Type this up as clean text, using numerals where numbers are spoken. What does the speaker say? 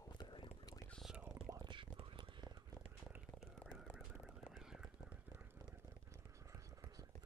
Very, really so much. Really, really, really, really, really, really, really, really.